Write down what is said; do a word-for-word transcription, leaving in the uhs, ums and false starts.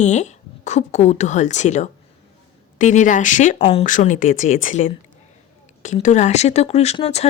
নিয়ে খুব কৌতূহল ছিল। তিনি রাসে অংশ নিতে চেয়েছিলেন, কিন্তু রাসে তো কৃষ্ণ ছাড়া।